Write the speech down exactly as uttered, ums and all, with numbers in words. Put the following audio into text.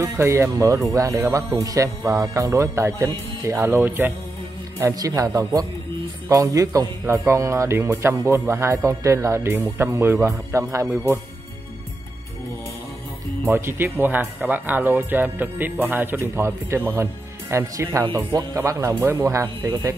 Trước khi em mở ruột gan để các bác cùng xem và cân đối tài chính thì alo cho em. Em ship hàng toàn quốc. Con dưới cùng là con điện một trăm vôn và hai con trên là điện một trăm mười và một trăm hai mươi vôn. Mọi chi tiết mua hàng các bác alo cho em trực tiếp vào hai số điện thoại phía trên màn hình. Em ship hàng toàn quốc. Các bác nào mới mua hàng thì có thể.